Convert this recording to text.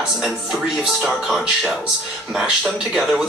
And 3 of star conch shells. Mash them together with